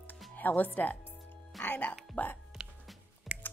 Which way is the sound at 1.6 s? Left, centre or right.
Left.